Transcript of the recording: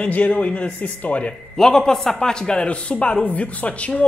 Grande heroína dessa história. Logo após essa parte, galera, o Subaru viu que só tinha um